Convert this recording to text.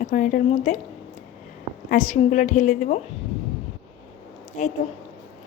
এখন এটার মধ্যে আইসক্রিমগুলো ঢেলে দেব। এই তো।